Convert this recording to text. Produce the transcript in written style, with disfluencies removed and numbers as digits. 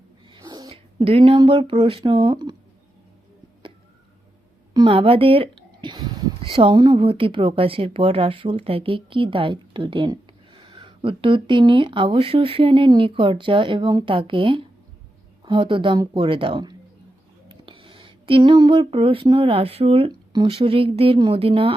2 নম্বর প্রশ্ন, মাবাদের সহানুভূতি প্রকাশের পর রাসূল তাকে কি দায়িত্ব দেন? উত্তর, তিনি আবু সুফিয়ানের নিকট যাও এবং তাকে হতদম করে দাও। 3 নম্বর প্রশ্ন, রাসূল মুশরিকদের মদিনা